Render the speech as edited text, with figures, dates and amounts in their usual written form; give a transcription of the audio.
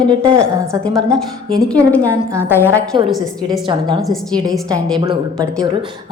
വേണ്ടിയിട്ട് സത്യം പറഞ്ഞാൽ എനിക്ക് വേണ്ടിയിട്ട് ഞാൻ തയ്യാറാക്കിയ ഒരു 60 ഡേയ്സ് ചലഞ്ചാണ്. 60 days time table ഉൾപ്പെടുത്തിയ ഒരു